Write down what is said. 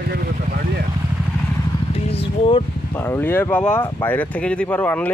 Speed boat পারুলিয়ায় পাবা, বাইরের থেকে যদি পারো আনলে।